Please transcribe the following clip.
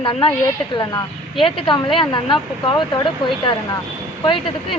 அந்த அண்ணா ஏற்றுக்கலண்ணா. ஏற்றுக்காமலே அந்த அண்ணா கோவத்தோடு போயிட்டாருண்ணா. போயிட்டதுக்கு.